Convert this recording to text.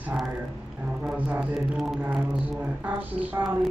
Tired. Our brothers out there doing God knows what. Cops is finally.